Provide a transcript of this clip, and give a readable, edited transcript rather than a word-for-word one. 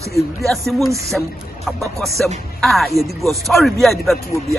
Ewiase mu nsɛm, abakɔsɛm a yɛde gu story bi a yɛde bɛto obi.